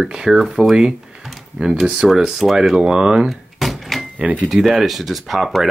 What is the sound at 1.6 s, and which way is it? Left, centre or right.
Speech, right.